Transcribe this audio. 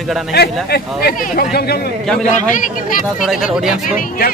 गड़ा नहीं मिला। और क्या मिला है भाई, बताओ थोड़ा इधर ऑडियंस को।